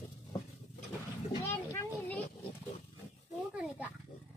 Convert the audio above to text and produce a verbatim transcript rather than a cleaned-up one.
แล่นทันอีหลี หมูตัวนี้กะ